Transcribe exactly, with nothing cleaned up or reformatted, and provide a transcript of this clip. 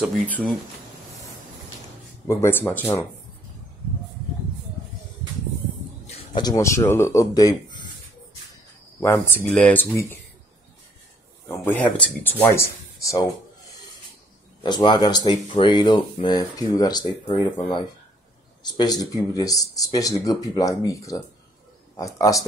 What's up, YouTube? Welcome back to my channel. I just want to share a little update. What happened to me last week. Um, it happened to me twice. So that's why I gotta stay prayed up, man. People gotta stay prayed up in life. Especially people that's, especially good people like me, 'cause I, I, I stay.